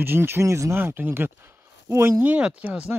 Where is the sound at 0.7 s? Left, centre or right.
Right.